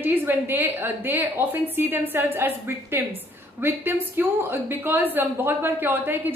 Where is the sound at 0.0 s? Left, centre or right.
Right.